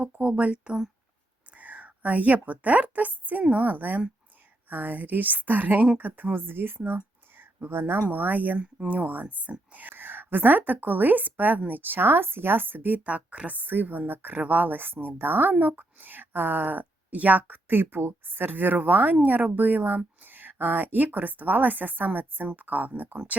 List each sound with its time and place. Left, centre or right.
0.0 s a woman's voice: right
8.0 s speech: right
8.5 s speech: right
17.7 s speech: right